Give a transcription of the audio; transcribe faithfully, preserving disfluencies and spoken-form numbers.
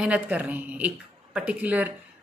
मेहनत कर रहे हैं एक पर्टिकुलर।